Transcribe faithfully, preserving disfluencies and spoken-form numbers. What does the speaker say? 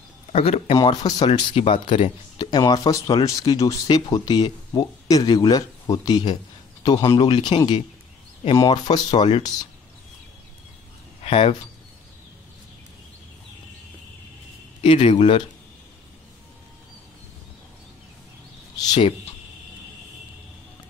अगर amorphous solids की बात करें तो एमॉर्फस सॉलिड्स की जो शेप होती है वो इरेगुलर होती है। तो हम लोग लिखेंगे amorphous solids have irregular shape.